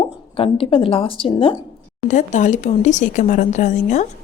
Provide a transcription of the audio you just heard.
கண்டிப்பாக அந்த லாஸ்ட் இந்த தாளிப்பை ஒண்டி சேர்க்க மறந்துடாதீங்க.